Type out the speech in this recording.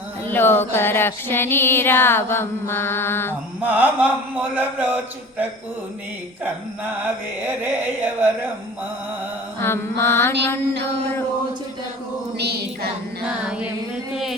లోకరక్షణి రావమ్మ. అమ్మా మమ్ముల బ్రోచుటకు నీ కన్నా వేరే ఎవరమ్మా? అమ్మా నిన్ను నీ కన్నా.